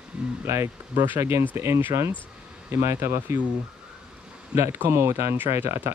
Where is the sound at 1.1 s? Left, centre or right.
Right.